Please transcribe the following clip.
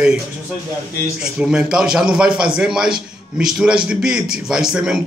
Junções de artistas. Instrumental, já não vai fazer mais misturas de beat, vai ser mesmo.